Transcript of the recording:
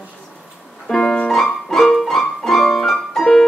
(no speech)